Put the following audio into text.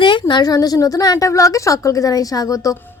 নারী সন্দেশের নতুন একটা ব্লগে সকলকে জানাই স্বাগত।